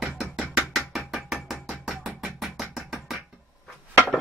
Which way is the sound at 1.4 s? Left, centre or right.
Centre.